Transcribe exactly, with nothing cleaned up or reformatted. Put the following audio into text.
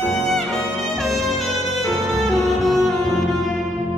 (no speech)